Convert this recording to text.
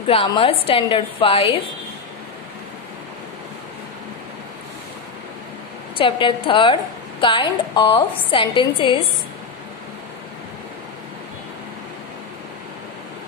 Grammar Standard 5, Chapter 3rd, Kind of Sentences.